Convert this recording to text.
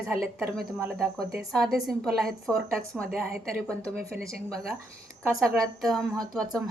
झालेत तर मी तुम्हाला दाखवते. साधे सिंपल आहेत, 4 टक्समध्ये आहे, तरी पण तुम्ही फिनिशिंग बघा. का सगळ्यात महत्त्वाचं.